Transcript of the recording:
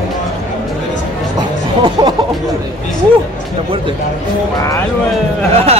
Está fuerte. ¿Cuál, güey?